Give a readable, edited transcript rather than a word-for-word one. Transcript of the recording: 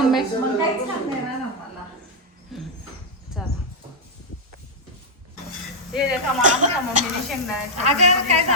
मग काहीच सांगता येणार ना मला. चला. हे देखा, मम्मीने शेंगदाणे. अगं काय.